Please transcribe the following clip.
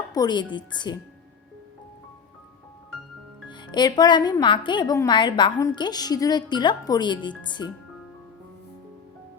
পরিয়ে দিচ্ছি। এরপর আমি মাকে এবং মায়ের বাহনকে সিঁদুরের তিলক পরিয়ে দিচ্ছি।